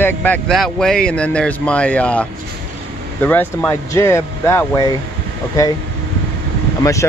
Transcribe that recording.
Deck back that way, and then there's my the rest of my jib that way. Okay, I'm gonna show